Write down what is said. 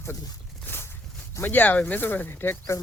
મજા આવે મિત્રો ટ્રેક્ટર.